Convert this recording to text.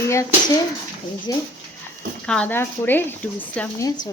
যাচ্ছে, এই যে খাওয়া দাওয়া করে একটু বিশ্রাম নিয়ে।